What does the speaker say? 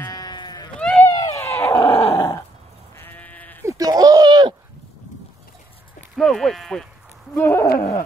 No, wait, wait.